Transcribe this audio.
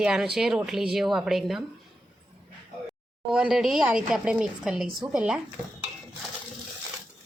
દેવાનું છે રોટલી જેવું આપણે એકદમ. Oven ready. આ રીતે આપણે મિક્સ કરી લઈશું પહેલાં.